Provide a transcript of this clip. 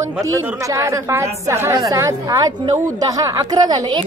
3, 4, 5, 6, 7, 8, 9, 10, 11 झालं. एक.